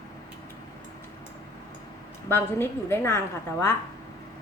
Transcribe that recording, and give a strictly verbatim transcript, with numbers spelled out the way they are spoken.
บางชนิดอยู่ได้นานค่ะ แต่ว่า